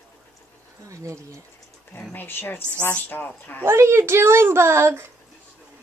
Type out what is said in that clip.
I'm an idiot. Better make sure it's flushed all the time. What are you doing, Bug?